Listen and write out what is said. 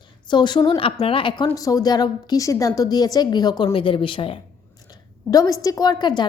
So শুনুন আপনারা এখন সৌদি আরব কী সিদ্ধান্ত দিয়েছে গৃহকর্মীদের বিষয়ে। ডোমেস্টিক ওয়ার্কার যারা।